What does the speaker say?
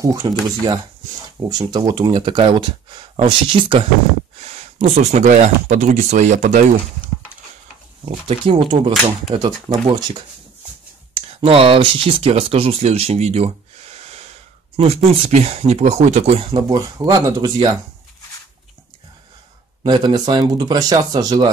Кухню, друзья. В общем-то, вот у меня такая вот овощечистка. Ну, собственно говоря, подруге своей я подарю вот таким вот образом этот наборчик. Ну, а о овощечистке расскажу в следующем видео. Ну и, в принципе, неплохой такой набор. Ладно, друзья. На этом я с вами буду прощаться. Желаю